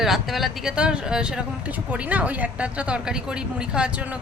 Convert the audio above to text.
রাত্রেবেলার দিকে তো আর সেরকম কিছু করি না, ওই একটা একটা তরকারি করি মুড়ি খাওয়ার জন্য।